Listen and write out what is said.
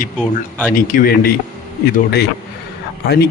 ഇപ്പോൾ അനിക്ക് വേണ്ടി. ഇതോടെ അനി.